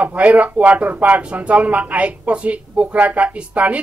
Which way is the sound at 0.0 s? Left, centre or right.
Centre.